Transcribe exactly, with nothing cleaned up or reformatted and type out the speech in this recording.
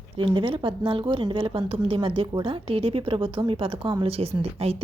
రెండు వేల పద్నాలుగు రెండు వేల పంతొమ్మిది మధ్య కూడా టీడీపీ ప్రభుత్వం ఈ పథకం అమలు చేసింది. అయితే.